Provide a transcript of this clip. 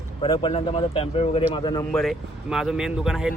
फरक पडल्यानंतर माझं पॅम्पलेट वगैरे, माझा नंबर आहे, माझं मेन दुकान आहे.